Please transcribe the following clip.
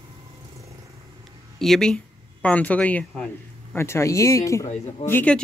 ये भी 500 का ही है? हाँ जी। अच्छा, ये क्या?